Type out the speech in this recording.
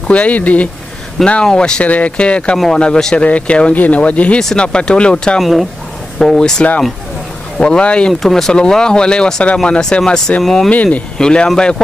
Siku ya Idi nao washerehekee kama wanavyosherehekea wengine, wajihisi na wapate ule utamu wa Uislamu. Wallahi, Mtume sallallahu alaihi wasallam anasema si muumini yule ambaye.